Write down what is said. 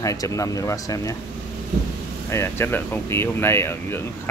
2.5 cho các bác xem nhé. Đây là chất lượng không khí hôm nay ở ngưỡng khá.